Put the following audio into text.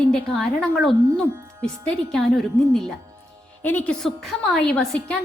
കാരണങ്ങളൊന്നും വിസ്തരിക്കാൻ ഒരുങ്ങുന്നില്ല. എനിക്ക് സുഖമായി വസിക്കാൻ.